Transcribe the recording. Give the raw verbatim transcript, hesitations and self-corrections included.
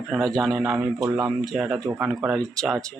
আপনারা জানেন, আমি বললাম যে একটা দোকান করার ইচ্ছা আছে।